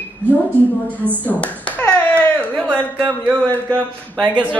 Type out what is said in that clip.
Your Deebot has stopped. Welcome, you welcome. ഭയങ്കര.